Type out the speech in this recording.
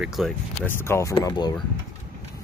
Click. That's the call for my blower.